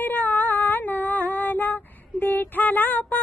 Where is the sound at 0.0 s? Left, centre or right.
Left.